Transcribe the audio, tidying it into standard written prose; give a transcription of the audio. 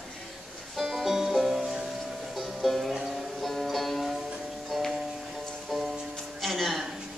And